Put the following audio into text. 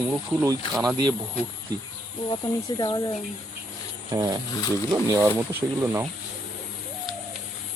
কুমড়ো ফুল ওই কানা দিয়ে ভর্তি। ও অত নিচে যাওয়া যাবে না। হ্যাঁ, যেগুলো নেওয়ার মতো সেগুলো নাও।